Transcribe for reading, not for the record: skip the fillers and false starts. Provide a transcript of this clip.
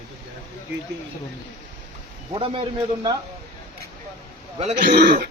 బుడమేరు మీద ఉన్న వెలగలేరు.